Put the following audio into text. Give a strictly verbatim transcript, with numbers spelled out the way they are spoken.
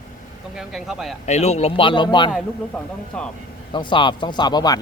ต้องแกงแกงเข้าไปอ่ะ ไอ้ลูกล้มบอลล้มบอล ลูกลูกสองต้องสอบ ต้องสอบต้องสอบประวัติ